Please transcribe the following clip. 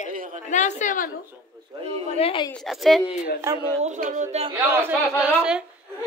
এনে আছে মানুহ পাৰে আছে, ম'ম' চলো আছে।